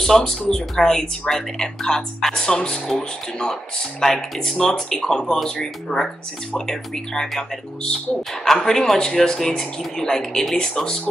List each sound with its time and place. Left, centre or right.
0.0 s a man's voice: centre
10.6 s speech: centre